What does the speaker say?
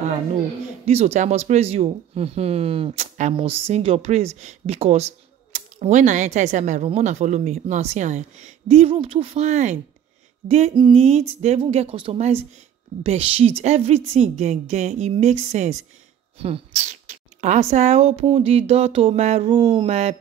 Ah no, this hotel, I must praise you. I must sing your praise because when I enter inside my room, una follow me, una see am, the room too fine. Dey neat, they even get customized bed sheet, everything gen gen, e make sense. As I open the door to my room, my